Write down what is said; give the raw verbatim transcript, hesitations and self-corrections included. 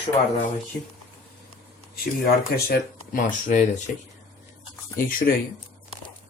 Şu bardağa bakayım. Şimdi arkadaşlar, ma şuraya da çek. İlk şuraya gel.